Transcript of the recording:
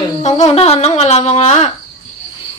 Tau nkauj nraug noob ua los voos los?